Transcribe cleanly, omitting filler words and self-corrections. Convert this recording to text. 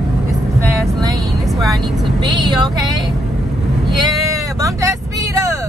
It's the fast lane. It's where I need to be, okay? Yeah, bump that speed up.